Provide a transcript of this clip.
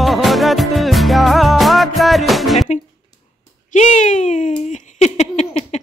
शोहरत क्या कर। Clapping. Yay!